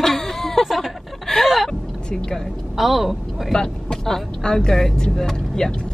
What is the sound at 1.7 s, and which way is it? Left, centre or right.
Vehicle, centre.